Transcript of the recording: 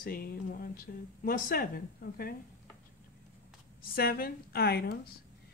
See, 1, 2, well, 7, okay? 7 items.